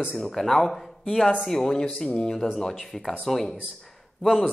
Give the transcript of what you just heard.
No canal e acione o sininho das notificações. Vamos